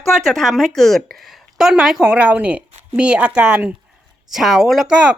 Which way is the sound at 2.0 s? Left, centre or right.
Centre.